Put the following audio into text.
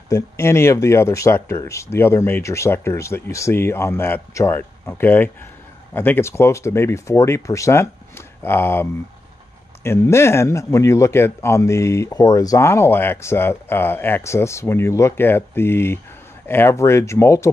than any of the other sectors, the other major sectors that you see on that chart, okay? I think it's close to maybe 40%. And then when you look at on the horizontal axis, when you look at the average multiple